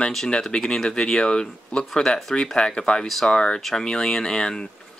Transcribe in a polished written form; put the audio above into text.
Mentioned at the beginning of the video, look for that 3-pack of Ivysaur, Charmeleon, and